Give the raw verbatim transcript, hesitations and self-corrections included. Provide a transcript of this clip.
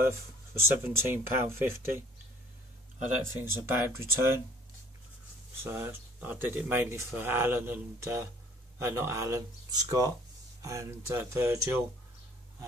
For seventeen pound fifty. I don't think it's a bad return. So I did it mainly for Alan and uh, uh, not Alan, Scott and uh, Virgil.